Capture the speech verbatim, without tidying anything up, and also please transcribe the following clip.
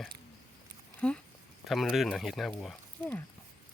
ถ้ามันลื่นนะเห็ดหน้าวัว เนี่ย